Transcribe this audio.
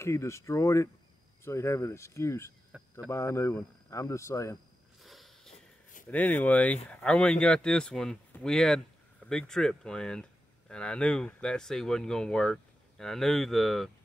He destroyed it so he'd have an excuse to buy a new one. I'm just saying. But anyway, I went and got this one. We had a big trip planned, and I knew that seat wasn't going to work, and I knew the